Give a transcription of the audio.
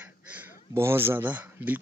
बहुत ज़्यादा। बिल्कुल।